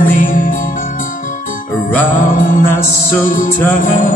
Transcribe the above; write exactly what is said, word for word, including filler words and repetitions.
Me around us so tight.